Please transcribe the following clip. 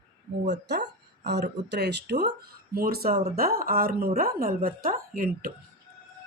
36. ಉತ್ತರ ಎಷ್ಟು? 3648.